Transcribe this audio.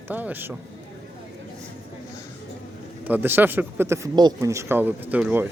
Та ви що? Та дешевше купити футболку, ніж каву піти у Львові.